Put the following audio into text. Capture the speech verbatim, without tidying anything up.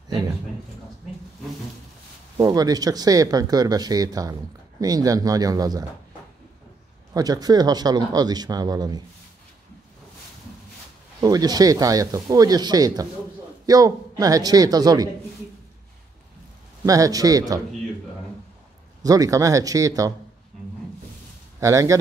Igen. Ismeritek azt, mi? Fogod, és csak szépen körbe sétálunk. Mindent nagyon lazán. Ha csak fölhasalunk, az is már valami. Úgy sétáljatok, úgy séta. Jó, mehet séta, Zoli. Mehet séta. Zolika, mehet séta. Elengeded?